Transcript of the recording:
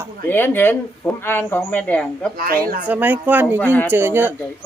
เห็นผมอ่านของแม่แดงกับ หลายหลาย สมัยก่อนนี่ยิ่งเจอเยอะ